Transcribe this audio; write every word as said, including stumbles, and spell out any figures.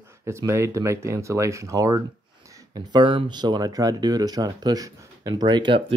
It's made to make the insulation hard and firm, so when I tried to do it, it was trying to push and break up through.